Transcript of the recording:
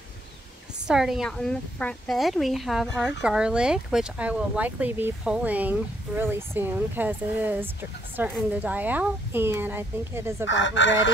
Starting out in the front bed, we have our garlic, which I will likely be pulling really soon because it is starting to die out, and I think it is about ready.